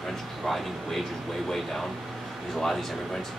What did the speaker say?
Driving wages way, way down, because a lot of these immigrants